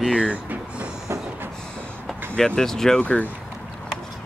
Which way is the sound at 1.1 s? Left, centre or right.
Right.